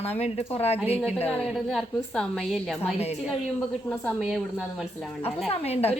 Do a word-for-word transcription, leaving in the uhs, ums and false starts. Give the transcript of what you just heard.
വേണ്ടിട്ട് കുറെ ഇന്നത്തെ ആഗ്രഹിക്കുന്നുണ്ടാവും. കാലഘട്ടത്തിൽ ആർക്കും സമയമില്ല. മരിച്ചു കഴിയുമ്പോ കിട്ടുന്ന സമയം ഇവിടുന്ന് അത് മനസ്സിലാവണ്ടേ? അപ്പൊ സമയം.